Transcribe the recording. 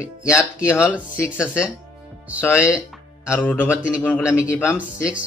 ইয়াত কি হ'ল? 6 আছে, 6 আৰু ৰুট অভাৰ 3 পূৰণ কৰিলে আমি কি পাম? 6।